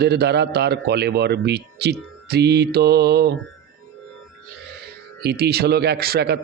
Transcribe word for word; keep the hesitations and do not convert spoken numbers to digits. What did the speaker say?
দ্বারা তার কলেবর বিচিত্রিত। ইতি শ্লোক একশো একাত্তর।